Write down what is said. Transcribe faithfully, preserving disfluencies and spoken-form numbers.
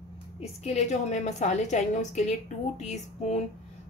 इसके लिए जो हमें मसाले चाहिए उसके लिए टू टीस्पून।